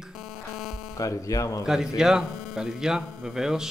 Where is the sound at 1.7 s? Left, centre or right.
Centre.